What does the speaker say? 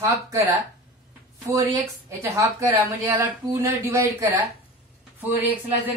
Half करा, 4x याच्या half करा, म्हणजे याला 2 न डिवाइड करा. 4x ला जर.